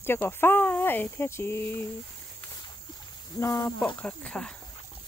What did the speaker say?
Cho có pha ấy thế chỉ nó bỏ khá khá.